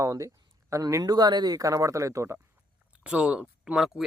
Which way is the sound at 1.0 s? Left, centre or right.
Right.